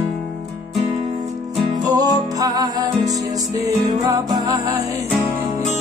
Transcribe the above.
Oh, pirates, yes, they rob I.